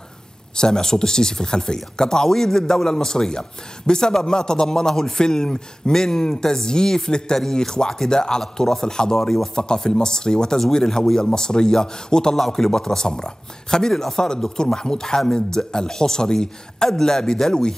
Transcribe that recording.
سامع صوت السيسي في الخلفية، كتعويض للدولة المصرية بسبب ما تضمنه الفيلم من تزييف للتاريخ واعتداء على التراث الحضاري والثقافي المصري وتزوير الهوية المصرية وطلعوا كليوباترا سمراء. خبير الآثار الدكتور محمود حامد الحصري أدلى بدلوه.